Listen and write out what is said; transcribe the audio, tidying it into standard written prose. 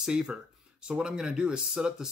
Saver. So what I'm going to do is set up the